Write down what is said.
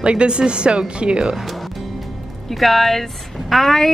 Like, this is so cute. You guys, I